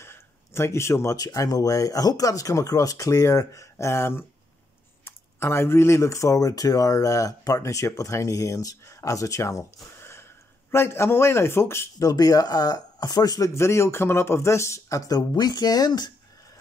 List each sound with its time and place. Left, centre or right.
0.0 s a sound: left
1.1 s speech: left
12.0 s speech: left
13.6 s speech: left